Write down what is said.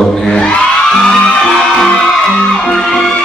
นะฮะ